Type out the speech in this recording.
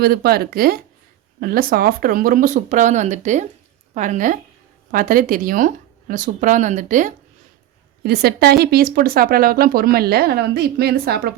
வெதுப்பாக இருக்குது. நல்லா சாஃப்ட், ரொம்ப ரொம்ப சூப்பராக வந்து வந்துட்டு பாருங்கள், பார்த்தாலே தெரியும் நல்லா சூப்பராக வந்து வந்துட்டு. இது செட்டாகி பீஸ் போட்டு சாப்பிட்ற அளவுக்குலாம் பொறுமை இல்லை. அதனால் வந்து இப்போமே வந்து சாப்பிட.